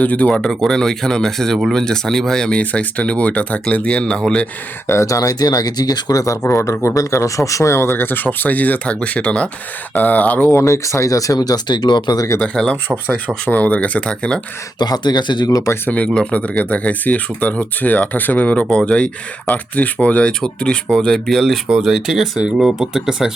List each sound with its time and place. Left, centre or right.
0.0 s speech: left
4.9 s speech: left
6.4 s speech: left
6.9 s speech: left
10.5 s speech: left
12.6 s speech: centre
13.1 s speech: left
14.0 s speech: centre
15.1 s speech: left
15.4 s speech: left
16.0 s speech: centre
18.6 s speech: centre
21.7 s speech: centre